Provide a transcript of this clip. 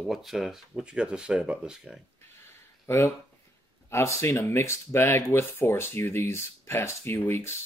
What you got to say about this game? Well, I've seen a mixed bag with Forestview these past few weeks.